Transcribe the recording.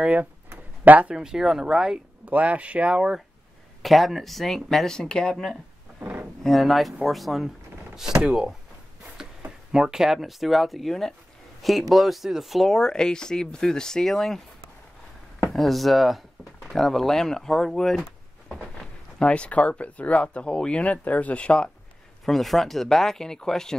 Area. Bathrooms here on the right, glass shower, cabinet sink, medicine cabinet, and a nice porcelain stool. More cabinets throughout the unit. Heat blows through the floor, AC through the ceiling. Has kind of a laminate hardwood. Nice carpet throughout the whole unit. There's a shot from the front to the back. Any questions?